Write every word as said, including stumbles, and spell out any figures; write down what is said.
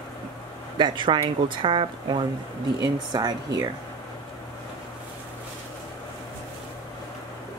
That triangle tab on the inside here.